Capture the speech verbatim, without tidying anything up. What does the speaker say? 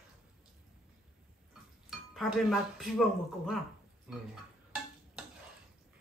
밥에 막 비벼 먹고 가. 네.